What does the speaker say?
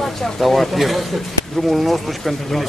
Sau a pierd. Drumul nostru și pentru mine.